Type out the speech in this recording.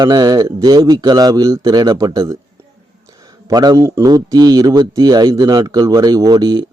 தேவி கலாவில் திரையிடப்பட்டது. படம் 125 நாட்கள் வரை ஓடி.